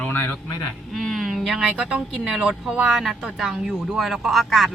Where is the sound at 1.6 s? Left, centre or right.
Centre.